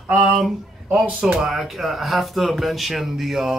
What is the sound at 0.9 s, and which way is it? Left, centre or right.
Speech, centre.